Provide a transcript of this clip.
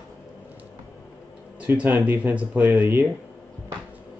Two-time Defensive Player of the Year.